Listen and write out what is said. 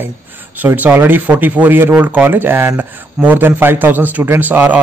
So it's already 44-year-old college and more than 5,000 students are